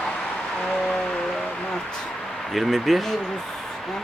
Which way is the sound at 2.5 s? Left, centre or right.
Centre.